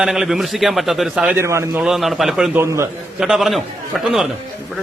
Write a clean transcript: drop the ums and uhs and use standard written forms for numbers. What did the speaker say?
വിമർശിക്കാൻ പറ്റാത്ത ഒരു സാഹചര്യമാണ് ഇന്നുള്ളതെന്നാണ് പലപ്പോഴും തോന്നുന്നത്. ചേട്ടാ പറഞ്ഞോ, പെട്ടെന്ന് പറഞ്ഞു. ഇവിടെ.